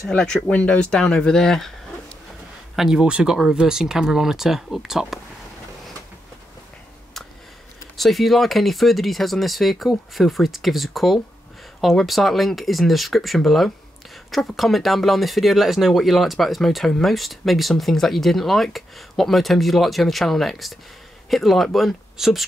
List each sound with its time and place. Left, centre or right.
0.1 s speech: centre
2.7 s speech: centre
8.0 s speech: centre